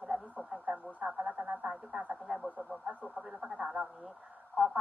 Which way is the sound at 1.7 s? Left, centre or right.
Centre.